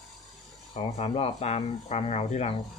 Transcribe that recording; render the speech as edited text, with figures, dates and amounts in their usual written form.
2-3 รอบตามความเงาที่เรา